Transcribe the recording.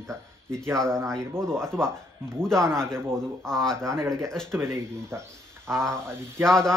ಅಂತ. ವಿದ್ಯಾದಾನ ಆಗಿರ್ಬೋದು ಅಥವಾ ಭೂದಾನ ಆಗಿರ್ಬೋದು, ಆ ದಾನಗಳಿಗೆ ಅಷ್ಟು ಬೆಲೆ ಇದೆ ಅಂತ. ಆ ವಿದ್ಯಾದಾನ.